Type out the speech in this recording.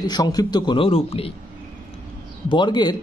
সংক্ষিপ্ত কোনো রূপ নেই। বর্গের।